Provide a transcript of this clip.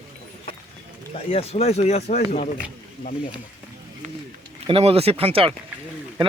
ইয়া শোনাইছো, ইয়া শোনাইছো। Enamul sheep খান চার।